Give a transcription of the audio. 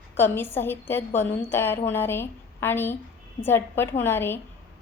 कमी साहित्यात बनवून तयार होणारे आणि झटपट होणारे.